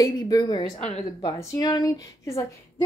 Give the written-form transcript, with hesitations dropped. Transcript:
Baby boomers under the bus. You know what I mean? Because, like,